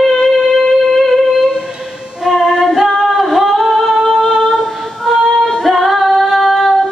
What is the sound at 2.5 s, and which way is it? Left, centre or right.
Singing, centre.